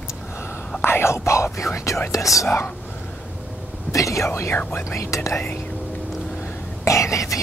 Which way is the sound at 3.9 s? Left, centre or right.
Left.